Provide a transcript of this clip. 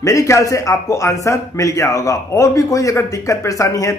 मेरे ख्याल से आपको आंसर मिल गया होगा। और भी कोई अगर दिक्कत परेशानी है।